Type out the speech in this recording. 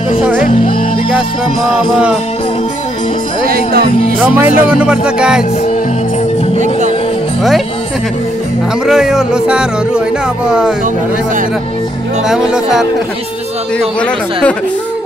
छ है विकास र म अब है रमाइलो गर्नुपर्छ गाइज है। हाम्रो यो लोसारहरू होइन, अब घरमै बसेर लामो लोसार त्यो बोल न।